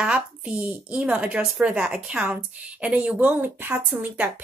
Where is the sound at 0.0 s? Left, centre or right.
Centre.